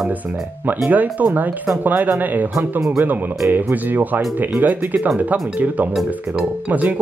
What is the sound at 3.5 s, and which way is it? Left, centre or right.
Speech, right.